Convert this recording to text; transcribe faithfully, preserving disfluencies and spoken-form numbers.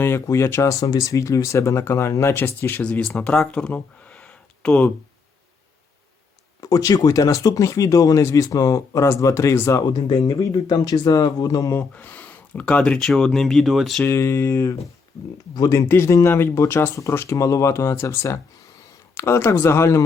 Яку я часом висвітлюю в себе на каналі, найчастіше, звісно, тракторну. То очікуйте наступних відео, вони, звісно, раз, два, три за один день не вийдуть там, чи за в одному кадрі, чи одним відео, чи в один тиждень навіть, бо часу трошки маловато на це все. Але так в загальному.